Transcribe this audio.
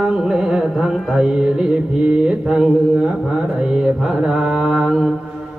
ง และทางใต้ลีผี ทางเหนือผาไดผาด่าง